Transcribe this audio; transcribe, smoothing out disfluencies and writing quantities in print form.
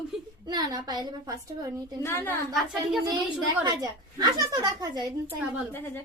না না, পায়েল এবার ফার্স্ট হবে, নিয়ে টেনশন না, না, আচ্ছা, ঠিক আছে, তুমি শুরু করো। দেখা যাক, আশা তো দেখা যায়, তাই না? বলো। দেখা যাক।